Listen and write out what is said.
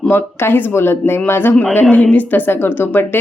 मग काहीच बोलत नाही. माझा मुलगा नेहमीच तसा करतो. बड्डे.